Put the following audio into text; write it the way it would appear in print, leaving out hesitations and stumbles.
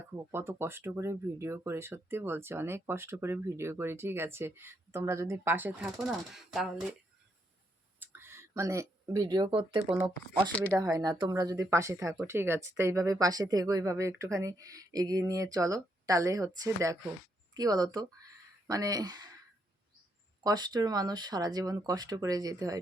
দেখো কত কষ্ট করে ভিডিও করে, সত্যি বলছি অনেক কষ্ট করে ভিডিও করি, ঠিক আছে। তোমরা যদি পাশে থাকো না তাহলে মানে ভিডিও করতে কোনো অসুবিধা হয় না, তোমরা যদি পাশে থাকো, ঠিক আছে। তো এইভাবে পাশে থেকো, এইভাবে একটুখানি এগিয়ে নিয়ে চলো, তাহলে হচ্ছে দেখো কি বলতো, মানে কষ্টের মানুষ সারা জীবন কষ্ট করে যেতে হয়।